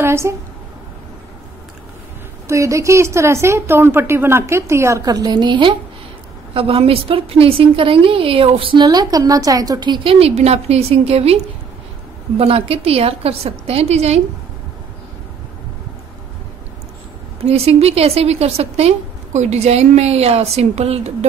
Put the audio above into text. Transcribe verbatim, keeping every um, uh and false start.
तरह से। तो ये देखिए इस तरह से टोन पट्टी बना के तैयार कर लेनी है। अब हम इस पर फिनिशिंग करेंगे। ये ऑप्शनल है, करना चाहे तो ठीक है, नहीं बिना फिनिशिंग के भी बना के तैयार कर सकते हैं डिजाइन। फिनिशिंग भी कैसे भी कर सकते हैं, कोई डिजाइन में या सिंपल।